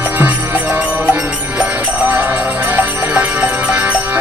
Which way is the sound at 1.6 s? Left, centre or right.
Centre.